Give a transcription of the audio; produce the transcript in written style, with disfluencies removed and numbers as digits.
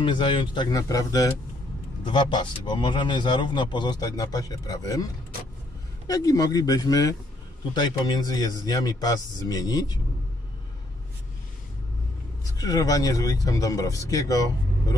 Zająć tak naprawdę dwa pasy, bo możemy zarówno pozostać na pasie prawym, jak i moglibyśmy tutaj pomiędzy jezdniami pas zmienić. Skrzyżowanie z ulicą Dąbrowskiego.